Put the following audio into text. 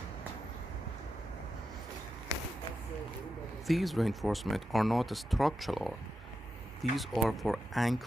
These reinforcements are not structural. These are for anchor.